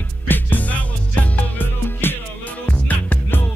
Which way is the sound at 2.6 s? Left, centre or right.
Left.